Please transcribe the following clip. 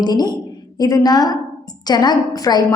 ಇದನ್ನು ಚೆನ್ನಾಗಿ ಫ್ರೈ.